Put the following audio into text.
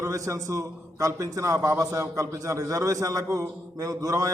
Reservations కల్పించిన బాబాసాహెబ్ కల్పించిన రిజర్వేషన్లకు మేము దూరమై.